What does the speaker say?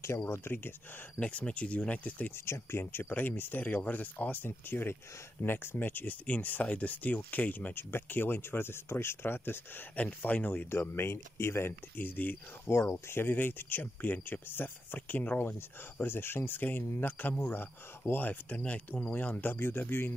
Raquel Rodriguez. Next match is United States Championship, Rey Mysterio versus Austin Theory. Next match is inside the Steel Cage match, Becky Lynch versus Trish Stratus. And finally, the main event is the World Heavyweight Championship, Seth freaking Rollins versus Shinsuke Nakamura. Live tonight only on WWE.